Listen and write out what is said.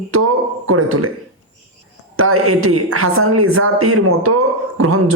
করে তোলে। তাই এটি হাসান লি জাতির মতো গ্রহণযোগ্য।